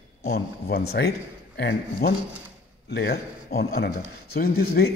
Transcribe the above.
on one side and one layer on another. So in this way